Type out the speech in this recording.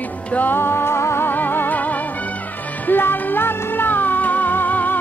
Città. La la la.